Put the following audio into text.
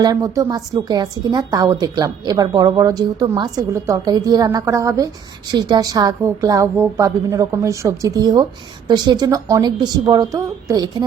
মধ্যেও মাছ লুকিয়ে আছে কিনা তাও দেখলাম। এবার বড় বড় যেহেতু মাছ, এগুলো তরকারি দিয়ে রান্না করা হবে, সেটা শাক হোক, লাউ হোক বা বিভিন্ন রকমের সবজি দিয়ে হোক, তো সেজন্য অনেক বেশি বড়। তো এখানে।